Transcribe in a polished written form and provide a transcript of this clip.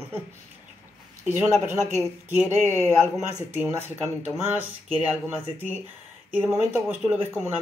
Y es una persona que quiere algo más de ti, un acercamiento más, quiere algo más de ti. Y de momento pues tú lo ves como una